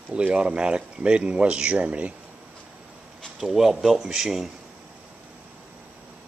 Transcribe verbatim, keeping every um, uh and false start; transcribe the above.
Fully automatic, made in West Germany. It's a well-built machine.